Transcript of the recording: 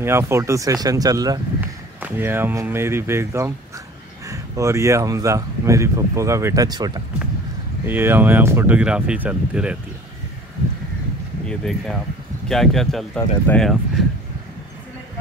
यहाँ photo session चल रहा है। ये हम मेरी बेगम और ये हमज़ा मेरी पप्पू का बेटा छोटा। ये हमारे यहाँ फोटोग्राफी चलती रहती है। ये देखें आप क्या क्या चलता रहता है यहाँ।